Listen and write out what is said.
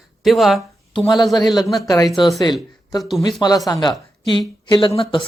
तेव्हा तुम्हाला जर हे लग्न करायचं असेल तर तुम्हीच मला सांगा की हे लग्न कसं.